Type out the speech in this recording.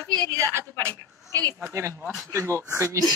Fidelidad a tu pareja. ¿Qué dices? No tienes más. Tengo mis.